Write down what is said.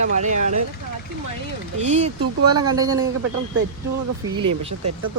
മഴയാണ്. ഈ തൂക്കുപാലം കണ്ടു കഴിഞ്ഞാൽ നിങ്ങൾക്ക് പെട്ടെന്ന് തെറ്റുന്നൊക്കെ ഫീൽ ചെയ്യും, പക്ഷെ തെറ്റത്തൊന്നും.